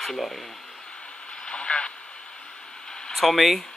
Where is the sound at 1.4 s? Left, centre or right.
Left.